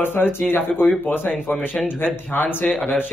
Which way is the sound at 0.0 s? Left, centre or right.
Left.